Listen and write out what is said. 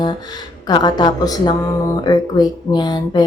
Kakatapos lang ng earthquake niyan.